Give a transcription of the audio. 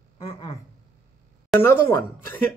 Another one.